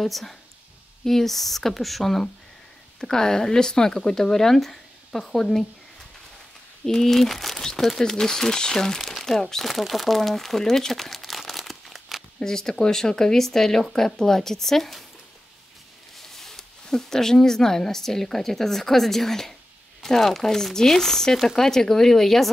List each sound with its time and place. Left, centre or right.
0.0 s speech: centre
3.0 s speech: centre
6.9 s speech: centre
9.0 s speech: centre
12.4 s speech: centre
16.2 s speech: centre